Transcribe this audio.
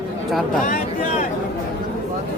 চার দাঁত।